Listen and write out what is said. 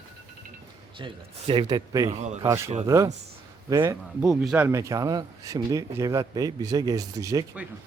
Cevdet. Cevdet Bey Merhabalar, hoş karşıladı. Geldiniz. Ve bu güzel mekanı şimdi Cevdet Bey bize gezdirecek. Buyurun.